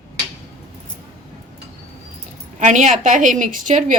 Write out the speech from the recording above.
आणि आता हे मिक्सचर.